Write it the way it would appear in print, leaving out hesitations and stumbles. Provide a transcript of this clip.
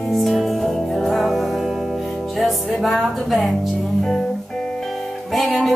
To leave your lover, just slip out the back, Jack. Make a new.